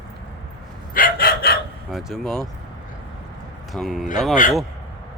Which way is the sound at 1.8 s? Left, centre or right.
Centre.